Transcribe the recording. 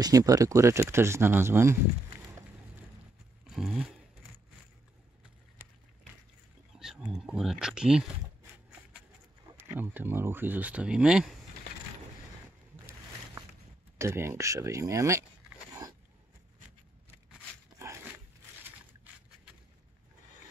Właśnie parę kureczek też znalazłem. Są kureczki. Tamte maluchy zostawimy. Te większe weźmiemy.